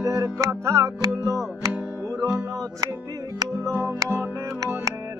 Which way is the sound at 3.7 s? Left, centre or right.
Right.